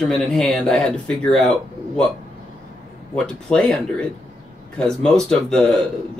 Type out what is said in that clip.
In hand, I had to figure out what to play under it, because most of the